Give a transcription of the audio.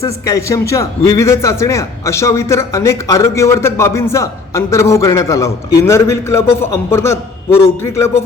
तसेच कॅल्शियमच्या विविध चाचण्या अशा इतर अनेक आरोग्यवर्धक बाबींचा अंतर्भाव करण्यात आला होता. Inner Wheel club of Ambernath व rotary club of